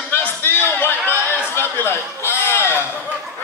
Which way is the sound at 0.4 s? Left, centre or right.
Left.